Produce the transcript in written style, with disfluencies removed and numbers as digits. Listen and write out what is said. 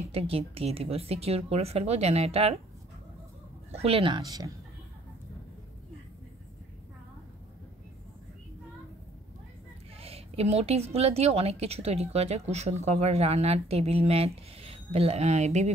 একটা গিট দিয়ে দিব, সিকিউর করে ফেলবো যেন এটা আর খুলে না আসে। এই মোটিভগুলো দিয়ে অনেক কিছু তৈরি করা যায়, cushion cover, runner, table mat, baby.